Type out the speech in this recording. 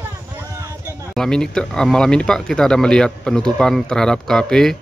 Malam ini Pak, kita ada melihat penutupan terhadap KP.